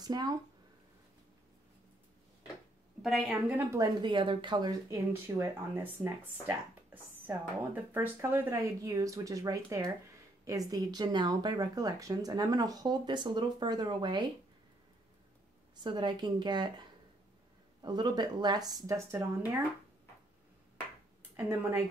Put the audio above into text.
Now. But I am going to blend the other colors into it on this next step. So the first color that I had used, which is right there, is the Janelle by Recollections. And I'm going to hold this a little further away so that I can get a little bit less dusted on there. And then when I